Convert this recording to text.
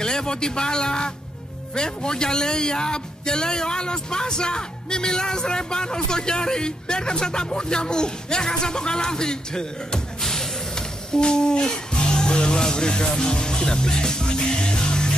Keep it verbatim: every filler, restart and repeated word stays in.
Κλέβω την μπάλα, φεύγω για lay-up και λέει ο άλλος πάσα. Μη μιλάς ρε πάνω στο χέρι. Μπέρδεψα τα πόδια μου, έχασα το καλάθι. Ουφ, έλα βρήκα μου. Τι να πεις.